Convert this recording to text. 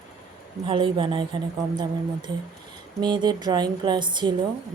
ভালোই বানায় এখানে কম দামের মধ্যে। মেয়েদের ড্রয়িং ক্লাস ছিল।